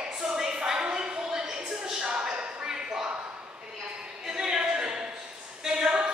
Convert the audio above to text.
So they finally pulled it into the shop at 3 o'clock. In the afternoon. In the afternoon. They never